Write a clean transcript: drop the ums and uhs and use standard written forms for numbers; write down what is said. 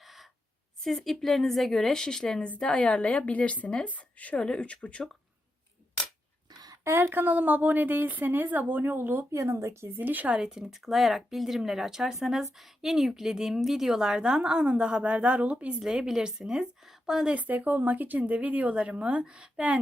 Siz iplerinize göre şişlerinizi de ayarlayabilirsiniz. Şöyle 3,5. Eğer kanalıma abone değilseniz abone olup yanındaki zil işaretini tıklayarak bildirimleri açarsanız yeni yüklediğim videolardan anında haberdar olup izleyebilirsiniz. Bana destek olmak için de videolarımı beğendiyseniz